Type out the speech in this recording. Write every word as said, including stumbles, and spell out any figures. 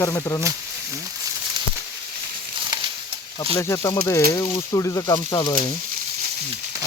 नमस्कार मित्रांनो, आपल्या शेतामध्ये ऊसतोडीचं काम चालू आहे.